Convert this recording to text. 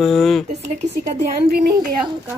तो इसलिए किसी का ध्यान भी नहीं गया होगा।